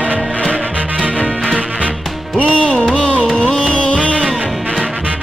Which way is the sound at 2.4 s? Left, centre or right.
Left.